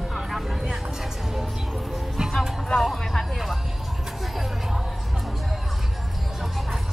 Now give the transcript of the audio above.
ขาวดำแล้วเนี่ย เอาเราทำไมพาเทลอะ